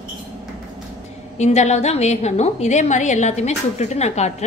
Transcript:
இந்த அளவு தான் வேகணும். இதே மாதிரி எல்லாத்தையுமே சுட்டுட்டு நான் காட்டுறேன்.